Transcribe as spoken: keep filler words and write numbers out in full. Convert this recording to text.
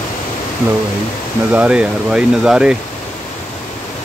लो भाई नज़ारे यार, भाई नज़ारे।